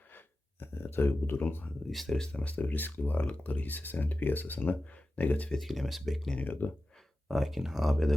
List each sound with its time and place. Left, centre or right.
0.6 s speech: left
1.9 s speech: centre
2.1 s speech: centre
2.4 s speech: left
3.2 s speech: left
4.9 s speech: left
5.5 s speech: centre
6.4 s speech: left
7.3 s speech: centre